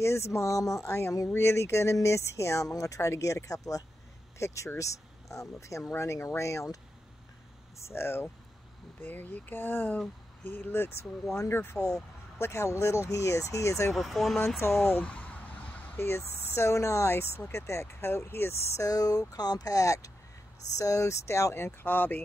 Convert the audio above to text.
His mama, I am really going to miss him. I'm going to try to get a couple of pictures of him running around. So there you go. He looks wonderful. Look how little he is. He is over 4 months old. He is so nice. Look at that coat. He is so compact, so stout and cobby.